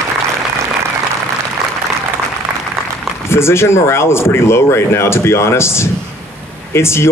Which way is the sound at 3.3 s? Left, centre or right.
Left.